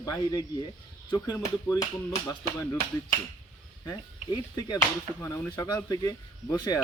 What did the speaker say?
বাইরে গিয়ে চোখের মধ্যে পরিপূর্ণ বাস্তবায়ন রূপ দিচ্ছে। হ্যাঁ, এর থেকে আর বড় সুখ হয় না। উনি সকাল থেকে বসে।